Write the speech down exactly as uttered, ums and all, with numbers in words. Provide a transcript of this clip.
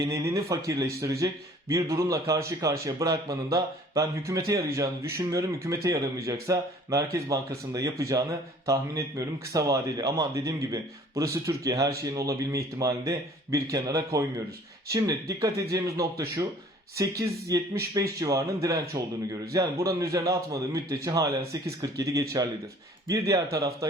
Genelini fakirleştirecek bir durumla karşı karşıya bırakmanın da ben hükümete yarayacağını düşünmüyorum. Hükümete yaramayacaksa Merkez Bankası'nda yapacağını tahmin etmiyorum kısa vadeli. Ama dediğim gibi burası Türkiye, her şeyin olabilme ihtimalini de bir kenara koymuyoruz. Şimdi dikkat edeceğimiz nokta şu. sekiz yetmiş beş civarının direnç olduğunu görüyoruz. Yani buranın üzerine atmadığı müddetçe halen sekiz kırk yedi geçerlidir. Bir diğer tarafta